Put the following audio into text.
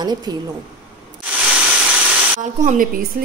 P लूँ। दाल को हमने पीस लिया।